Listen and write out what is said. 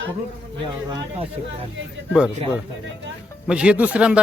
करून या रानात असे आले. बरं बरं म्हणजे हे दुसऱ्यांदा.